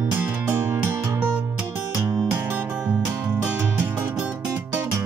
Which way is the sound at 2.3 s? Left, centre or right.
Right.